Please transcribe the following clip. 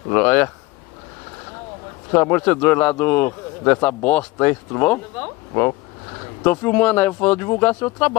Joia. Esse amortecedor lá dessa bosta aí, tudo bom? Tudo bom? Bom. Tô filmando aí, vou divulgar seu trabalho.